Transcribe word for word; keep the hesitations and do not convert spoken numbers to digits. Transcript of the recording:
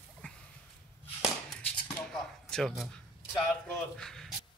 चौका। चौका। चार स्कोर।